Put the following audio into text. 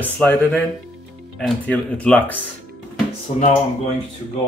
Slide it in until it locks. So now I'm going to go